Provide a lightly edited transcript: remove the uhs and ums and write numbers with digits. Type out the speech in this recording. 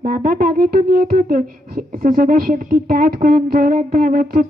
बाबा बागेतून येत होते. ससोबा शेपटी ताठ करून जोरात धावत.